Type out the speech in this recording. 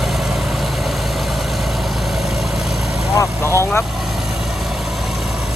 อ๋อละอองครับ